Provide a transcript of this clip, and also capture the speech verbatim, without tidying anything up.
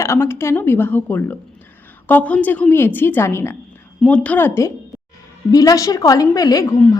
আমাকে কেন বিবাহ করলো? কখন যে ঘুমিয়েছি জানি না। মধ্যরাতে বিলাসের কলিং বেলে ঘুম।